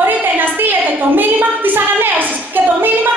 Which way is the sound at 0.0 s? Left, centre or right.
Right.